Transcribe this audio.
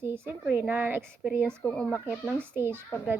Siyempre, na-experience kong umakyat ng stage pag.